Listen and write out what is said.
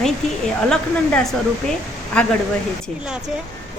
અહીંથી એ અલકનંદા સ્વરૂપે આગળ વહે છે. છે.